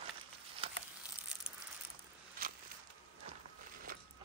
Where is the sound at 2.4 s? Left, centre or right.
Right.